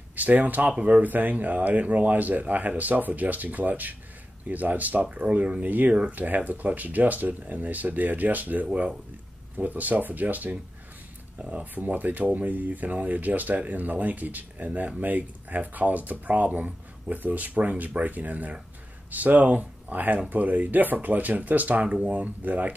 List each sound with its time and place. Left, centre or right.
0.1 s speech: right
1.0 s speech: right
11.6 s speech: right